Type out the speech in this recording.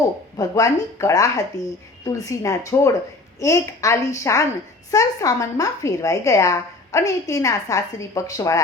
ભગવાનની કળા હતી. તુલસીના છોડ એક આલીશાન સરસામાનમાં ફેરવાઈ ગયા અને તેના સાસરી પક્ષવાળા.